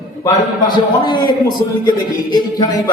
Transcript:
বাড়ির পাশে অনেক মুসল্লিকে দেখি এইখানেই।